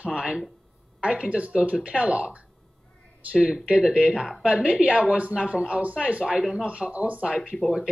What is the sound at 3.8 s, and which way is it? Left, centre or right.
A woman's voice, centre.